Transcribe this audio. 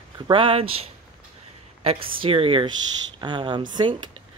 Garage, exterior sink.